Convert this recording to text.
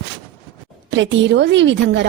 ప్రతిరోజు ఈ విధంగా.